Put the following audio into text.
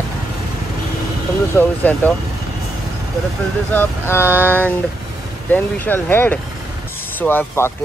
From the service center. Gotta fill this up and then we shall head. So I've parked